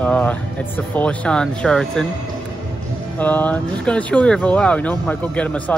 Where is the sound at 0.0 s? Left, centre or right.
Centre.